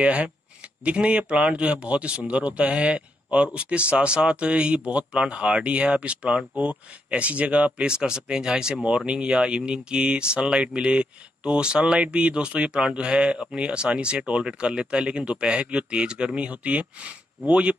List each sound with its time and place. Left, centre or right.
0.0 s speech: centre